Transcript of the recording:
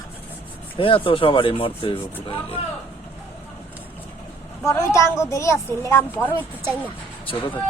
হ্যাঁ, তো সবারই মরতে হইব পুরো। বড় হইতে আঙ্গ দেরি আছে, আমি বড় হইতে চাই না। ছোট থাক।